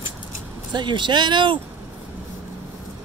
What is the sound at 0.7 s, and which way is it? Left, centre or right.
Speech, right.